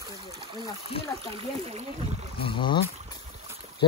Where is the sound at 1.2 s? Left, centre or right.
Right.